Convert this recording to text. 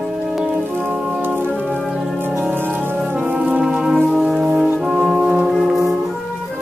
(no speech)